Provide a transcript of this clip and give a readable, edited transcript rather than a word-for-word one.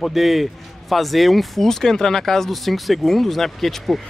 Poder fazer um Fusca entrar na casa dos 5 segundos, né? Porque, tipo,